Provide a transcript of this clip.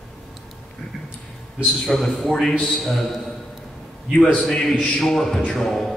This is from the 40s, U.S. Navy Shore Patrol.